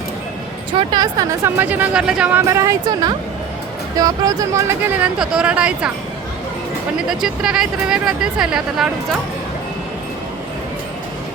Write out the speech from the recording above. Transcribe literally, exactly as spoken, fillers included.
छोटा असताना संभाजीनगरला जेव्हा आम्ही राहायचो ना, तेव्हा प्रोझोन मॉलला गेल्यानंतर तो रडायचा. पण इथं चित्र काहीतरी वेगळं दिसायला आता लाडूचं.